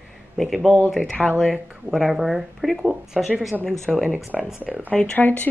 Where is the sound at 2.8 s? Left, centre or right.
Centre.